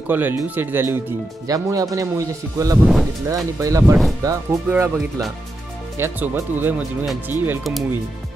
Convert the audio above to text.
Recall value set झाली होती, ज्यामुळे आपण या मूवीच्या सिक्वलला पण बघितलं आणि पहिला पार्ट सुद्धा खूप वेळा बघितला. याचसोबत उदय मजनू यांची welcome movie.